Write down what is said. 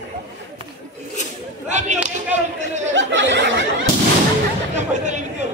Rápido, que cabrón. Ya fue televisión.